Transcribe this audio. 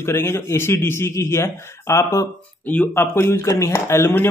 करेंगे जो AC DC की ही है। आपको यूज करनी है एल्युमिनियम।